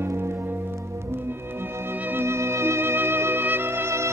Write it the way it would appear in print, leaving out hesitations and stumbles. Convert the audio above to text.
(no speech)